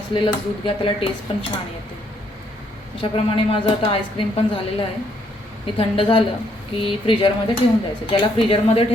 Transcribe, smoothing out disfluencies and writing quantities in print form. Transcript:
असलेलंच दूध घ्या, त्याला टेस्ट पण छान येते. अशाप्रमाणे माझं आता आईस्क्रीम पण झालेलं आहे. हे थंड झालं की फ्रीजरमध्ये ठेवून द्यायचं. ज्याला फ्रीजरमध्ये.